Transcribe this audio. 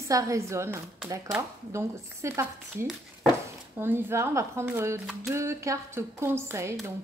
Ça résonne, d'accord? Donc c'est parti, on y va, on va prendre deux cartes conseils. Donc